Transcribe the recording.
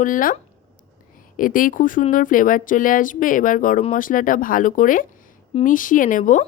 করলাম, এতেই খুব সুন্দর ফ্লেভার চলে আসবে। এবার গরম মশলাটা ভালো করে মিশিয়ে নেব।